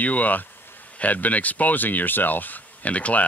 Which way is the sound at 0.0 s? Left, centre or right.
Left.